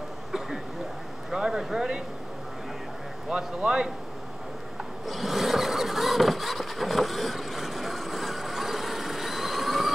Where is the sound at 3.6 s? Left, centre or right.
Centre.